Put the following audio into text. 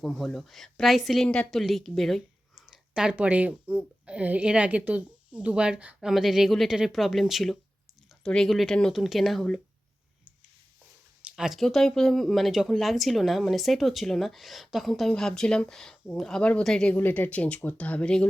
হলো। প্রায় সিলিন্ডার তো লিক বেরোয়। তারপরে এর আগে তো দুবার আমাদের রেগুলেটরের প্রবলেম ছিল, তো রেগুলেটর নতুন কেনা হলো। আজকেও তো আমি প্রথম মানে যখন লাগছিল না, মানে সেট হচ্ছিলো না, তখন তো আমি ভাবছিলাম আবার বোধহয় রেগুলেটর চেঞ্জ করতে হবে।